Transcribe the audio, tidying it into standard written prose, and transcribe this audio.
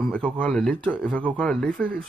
E kaukala lelei, e kaukala lelei.